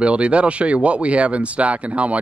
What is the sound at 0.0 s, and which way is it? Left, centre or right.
Speech, right.